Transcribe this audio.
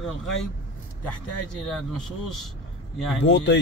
الغيب تحتاج إلى نصوص يعني.